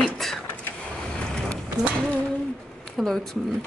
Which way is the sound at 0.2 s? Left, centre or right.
Centre.